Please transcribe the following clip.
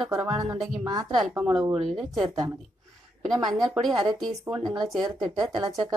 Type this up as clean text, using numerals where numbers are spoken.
കുറവാണെന്നുണ്ടെങ്കിൽ മാത്രം അല്പം മുളക് പൊടി ചേർത്താൽ മതി. പിന്നെ മഞ്ഞൾപ്പൊടി അര ടീസ്പൂൺ നിങ്ങൾ ചേർത്തിട്ട് തിളച്ചൊക്കെ.